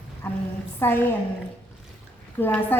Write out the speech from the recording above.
อันใส่อัน เกลือใส่